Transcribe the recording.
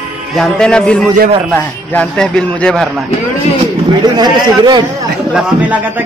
जानते हैं ना बिल मुझे भरना है, जानते हैं बिल मुझे भरना है। बीड़ी नहीं तो सिगरेट। हमें लगा था।